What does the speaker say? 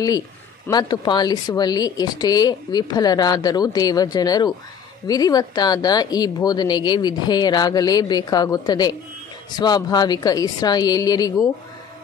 ಮತ್ತು ಪಾಲಿಸುವಲ್ಲಿ ಎಷ್ಟೇ ವಿಫಲರಾದರೂ ದೇವಜನರು ವಿಧಿವತ್ತಾದ ಈ ಬೋಧನೆಗೆ ವಿಧೇಯರಾಗಲೇಬೇಕಾಗುತ್ತದೆ. ಸ್ವಾಭಾವಿಕ ಇಸ್ರಾಯೇಲ್ಯರಿಗೂ.